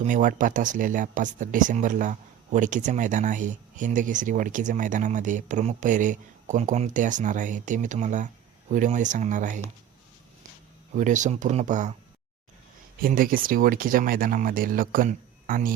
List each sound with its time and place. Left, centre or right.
0.0 s speech: right
10.9 s speech: right
13.0 s speech: right